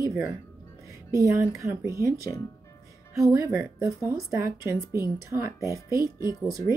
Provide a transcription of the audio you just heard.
Beyond comprehension. However, the false doctrines being taught that faith equals